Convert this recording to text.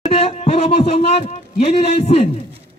Promosyonlar yenilensin.